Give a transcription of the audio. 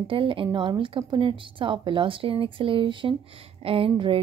And normal components of velocity and acceleration and